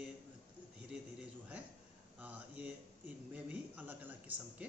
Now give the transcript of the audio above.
धीरे धीरे जो है ये इनमें भी अलग अलग किस्म के।